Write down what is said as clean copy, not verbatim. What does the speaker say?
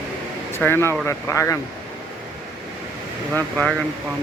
சைனாவோட ட்ராகன், இதுதான் ட்ராகன் பாம்பு.